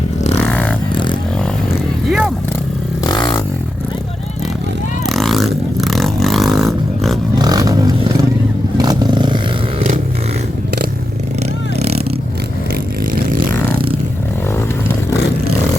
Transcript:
เยี่ยม